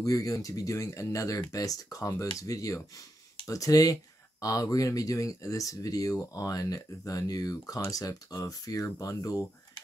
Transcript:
We are going to be doing another best combos video. But today, we're going to be doing this video on the new concept of Fear Bundle.